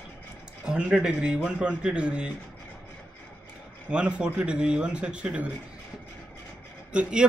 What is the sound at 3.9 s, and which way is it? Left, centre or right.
A man's voice, centre.